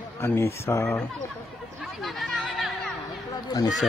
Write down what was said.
Anissa. Anissa.